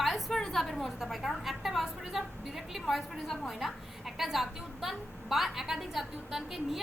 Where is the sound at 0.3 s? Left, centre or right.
Centre.